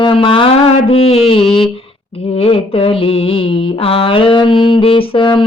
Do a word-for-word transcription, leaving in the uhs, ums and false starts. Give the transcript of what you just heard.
समाधी, घेतली आळंदी.